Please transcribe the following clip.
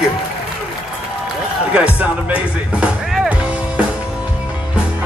You guys sound amazing. Hey!